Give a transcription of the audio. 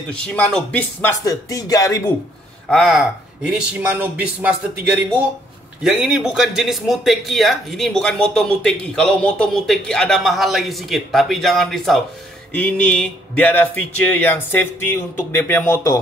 Itu Shimano Beastmaster 3000. Ini Shimano Beastmaster 3000. Yang ini bukan jenis Muteki ya. Ini bukan motor Muteki. Kalau motor Muteki ada mahal lagi sikit. Tapi jangan risau. Ini dia ada feature yang safety untuk dia punya motor.